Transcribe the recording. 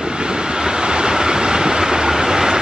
(no speech)